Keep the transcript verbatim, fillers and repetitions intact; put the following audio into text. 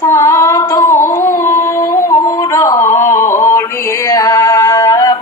Tu đồ liệp.